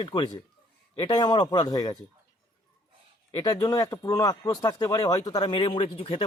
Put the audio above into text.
করেছে, এটাই আমার অপরাধ হয়ে গেছে। এটার জন্য একটা পুরনো আক্রোশ থাকতে পারে, হয়তো তারা মেরে মুড়ে কিছু খেতে।